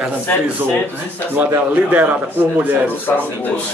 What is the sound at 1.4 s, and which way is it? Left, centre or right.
A man's voice, right.